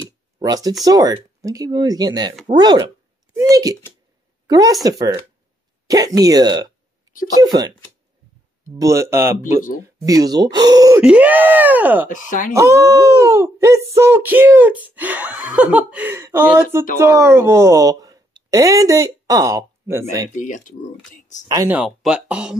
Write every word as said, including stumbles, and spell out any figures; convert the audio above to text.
Rusted Sword. I keep always getting that. Rotom. Nickit. Grasshopper. Cacnea. Cufant. Bl- uh, Buizel. Buizel. Yeah! A shiny. Oh, it's so cute! Oh, it's adorable. And a oh, that's Man, you have to ruin things. I know, but oh.